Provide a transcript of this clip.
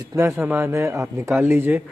जितना सामान है आप निकाल लीजिए।